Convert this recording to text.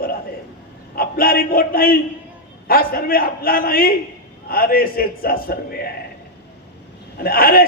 आले. आपला रिपोर्ट नाही हा, सर्वे आपला नाही, RSSचा सर्वे आहे. आणि RS.